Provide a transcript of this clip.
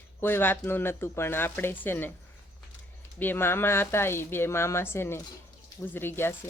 કોઈ વાતનું નહોતું, પણ આપણે છે ને બે મામા હતા, એ બે મામા છે ને ગુજરી ગયા છે.